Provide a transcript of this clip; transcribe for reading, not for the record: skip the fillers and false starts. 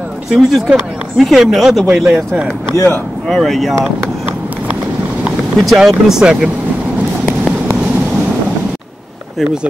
See, we just come. We came the other way last time. Yeah. All right, y'all. Hit y'all up in a second. Hey, what's up?